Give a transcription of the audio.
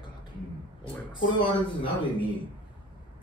かなと思います。これはあれですね、ある意味。